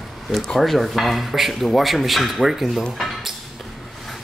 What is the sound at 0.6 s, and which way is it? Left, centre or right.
Speech, centre.